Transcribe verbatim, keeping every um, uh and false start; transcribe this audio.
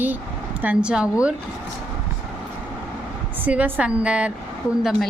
Thanjavur, Sivasankar Poonamallee.